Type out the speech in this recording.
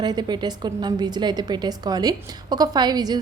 అయితే పెట్టేసుకుంటున్నాం. విజిల్ అయితే పెట్టేసుకోవాలి. ఒక 5 విజిల్స్.